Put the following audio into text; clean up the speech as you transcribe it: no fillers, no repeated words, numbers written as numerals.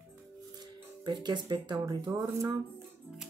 Per chi aspetta un ritorno.